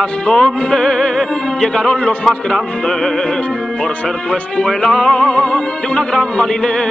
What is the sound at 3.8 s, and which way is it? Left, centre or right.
Speech, left.